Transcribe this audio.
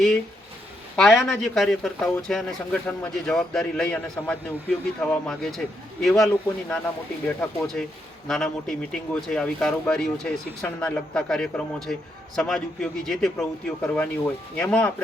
એ પાયાના જે કાર્યકર્તાઓ છે અને સંગઠનમાં જે જવાબદારી લઈ અને સમાજને ઉપયોગી થવા માગે છે એવા લોકોની નાના મોટી બેઠકો છે, નાના મોટી મિટિંગો છે, આવી કારોબારીઓ છે, શિક્ષણના લગતા કાર્યક્રમો છે, સમાજ ઉપયોગી જે તે પ્રવૃત્તિઓ કરવાની હોય એમાં આપણે.